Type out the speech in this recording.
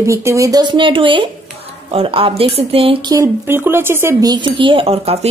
भीगते हुए 10 मिनट हुए और आप देख सकते हैं खीर बिल्कुल अच्छे से भीग चुकी है और काफी।